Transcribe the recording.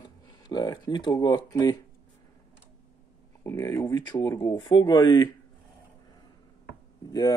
Lehet nyitogatni. Milyen jó vicsorgó fogai. Ugye.